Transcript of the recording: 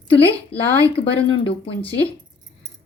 ತುಲೆ ಲಾಯ್ಕ್ ಬರನುಂಡು ಪುಂಚಿ.